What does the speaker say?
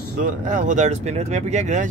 O rodar dos pneus também é porque é grande.